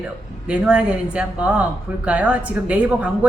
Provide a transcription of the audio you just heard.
내놓아야 되는지 한번 볼까요? 지금 네이버 광고.